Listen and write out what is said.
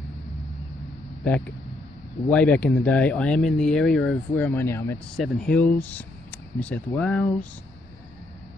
Way back in the day. I am in the area of, where am I now? I'm at Seven Hills, New South Wales.